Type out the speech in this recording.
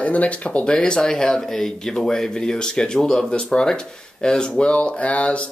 In the next couple days, I have a giveaway video scheduled of this product, as well as